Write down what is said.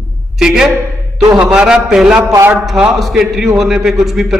ठीक है, तो हमारा पहला पार्ट था उसके ट्रू होने पे कुछ भी।